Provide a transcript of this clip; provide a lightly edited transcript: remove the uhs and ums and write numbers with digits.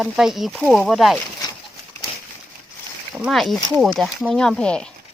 กันไปอีกผู้บ่ได้ ก็มาอีกผู้จ้ะไม่ยอมแพ้